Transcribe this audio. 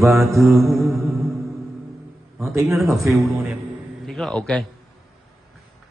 Và thương. Nó tiếng nó rất là phiêu luôn anh em, tiếng rất là ok.